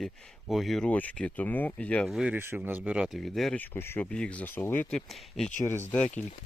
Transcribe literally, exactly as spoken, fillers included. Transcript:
Огірочки. Тому я вирішив назбирати відеречко, щоб їх засолити, і через декілька.